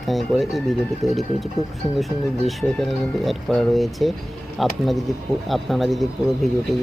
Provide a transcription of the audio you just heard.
করে এই ভিডিওটি তৈরি করেছি। খুব সুন্দর সুন্দর দৃশ্য এখানে কিন্তু অ্যাড করা রয়েছে। আপনারা যদি পুরো ভিডিওটি।